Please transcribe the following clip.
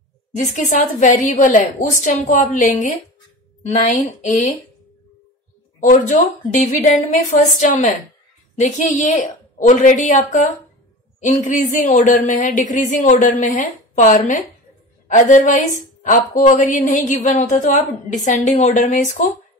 जिसके साथ वेरिएबल है उस टर्म को आप लेंगे 9a, और जो डिविडेंड में फर्स्ट टर्म है, देखिए ये ऑलरेडी आपका इंक्रीजिंग ऑर्डर में है, डिक्रीजिंग ऑर्डर में है पावर में। अदरवाइज आपको अगर ये नहीं गिवन होता तो आप डिसेंडिंग ऑर्डर में इसको।